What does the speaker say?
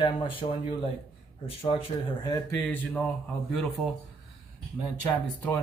Camera showing you like her structure, her headpiece, you know, how beautiful. Man, Champ is throwing.